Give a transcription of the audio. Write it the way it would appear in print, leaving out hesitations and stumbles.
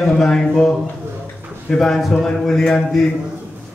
Maing ko, I pahn songen wiliandi.